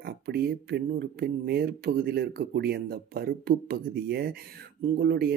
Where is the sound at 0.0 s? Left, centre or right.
Right.